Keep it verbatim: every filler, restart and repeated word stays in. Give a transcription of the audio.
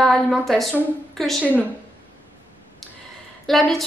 Alimentation que chez nous. L'habitude.